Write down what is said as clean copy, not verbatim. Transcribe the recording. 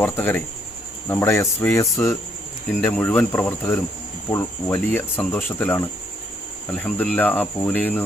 പ്രവർത്തകരെ, നമ്മുടെ SYSന്റെ മുഴുവൻ പ്രവർത്തകരും ഇപ്പോൾ വലിയ സന്തോഷത്തിലാണ്. അൽഹംദുലില്ലാ, ആ പൂനെയിൽ.